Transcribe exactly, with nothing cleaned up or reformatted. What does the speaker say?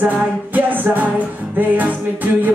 I, yes I. They ask me, do you